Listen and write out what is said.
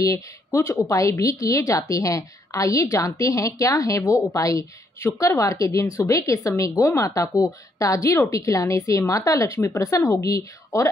कुछ उपाय भी किए जाते हैं। आइए जानते हैं क्या है वो उपाय। शुक्रवार के दिन सुबह के समय गौ माता को ताजी रोटी खिलाने से माता लक्ष्मी प्रसन्न होगी और।